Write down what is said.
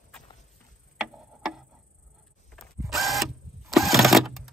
(no speech)